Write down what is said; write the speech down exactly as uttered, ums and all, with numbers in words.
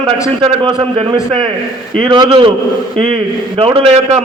రక్షించడం కోసం జన్మిస్తే ఈరోజు ఈ గౌడుల యొక్క.